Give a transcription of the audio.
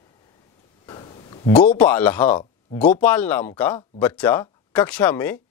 गोपालः, गोपाल नाम का बच्चा कक्षा में।